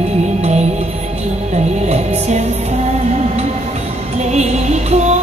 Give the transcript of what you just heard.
你，燕尾两相分，离。